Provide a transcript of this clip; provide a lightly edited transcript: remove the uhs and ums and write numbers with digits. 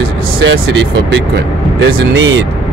Necessity for Bitcoin. There's a need.